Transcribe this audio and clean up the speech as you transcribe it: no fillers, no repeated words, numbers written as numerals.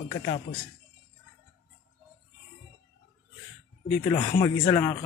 Pagkatapos. Dito lang ako, mag-isa lang ako.